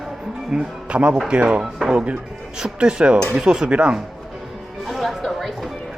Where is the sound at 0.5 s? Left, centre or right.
Centre.